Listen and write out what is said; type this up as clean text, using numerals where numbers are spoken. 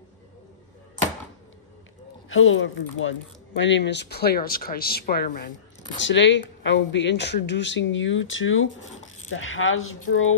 Hello everyone, my name is PlayArts Kai Spider-Man, and today I will be introducing you to the Hasbro